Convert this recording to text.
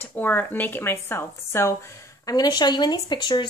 or make it myself. So I'm going to show you in these pictures.